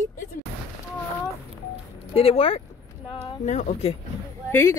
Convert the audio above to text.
Did it work? No. No? Okay. Here you go.